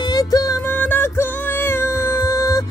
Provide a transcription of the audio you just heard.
友の声を。